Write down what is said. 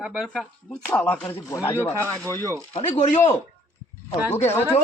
આ બરફ ખા. હું સાલા કરે છે ગોડા જેવા. ગોળીઓ ખાવા ગોળીઓ. અને ગોળીઓ અડધો ગેરો થયો.